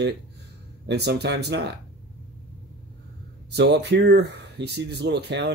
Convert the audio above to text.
it and sometimes not. So up here, you see these little calendar.